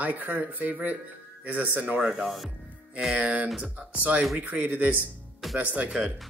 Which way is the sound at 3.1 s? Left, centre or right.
Right.